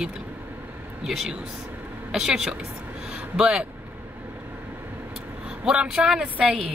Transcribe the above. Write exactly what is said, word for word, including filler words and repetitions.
Give them your shoes. That's your choice. But what I'm trying to say